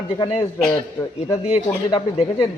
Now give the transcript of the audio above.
যেখানে এটা দিয়ে কোনোদিন আপনি দেখেছেন?